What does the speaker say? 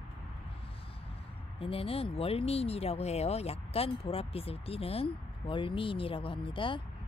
얘네는 월미인이라고 해요. 약간 보랏빛을 띠는 월미인이라고 합니다.